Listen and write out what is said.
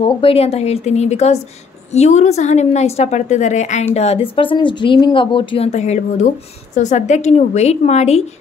ಹೋಗಬೇಡಿ ಅಂತ ಹೇಳ್ತೀನಿ. Because ಇವರು ಸಹ ನಿಮ್ಮನ್ನ ಇಷ್ಟಪಡ್ತಿದ್ದಾರೆ and this person is dreaming about you ಅಂತ ಹೇಳ್ಬೋದು. ಸೊ ಸದ್ಯಕ್ಕೆ ನೀವು ವೆಯ್ಟ್ ಮಾಡಿ.